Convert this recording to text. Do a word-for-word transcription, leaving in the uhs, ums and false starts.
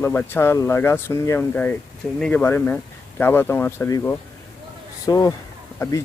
मतलब अच्छा लगा सुन के उनका जर्नी के बारे में, क्या बताऊँ आप सभी को। सो, अभी।